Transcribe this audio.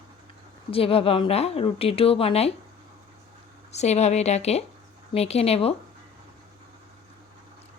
যেভাবে আমরা রুটি ডো বানাই সেভাবে এটাকে মেখে নেব।